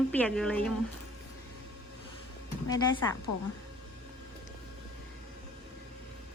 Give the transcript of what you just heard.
เปียกอยู่เลยยัง ไม่ได้สระผม